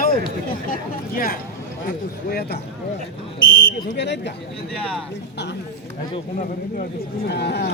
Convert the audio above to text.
या. होय आता. उभ्या नाहीत का?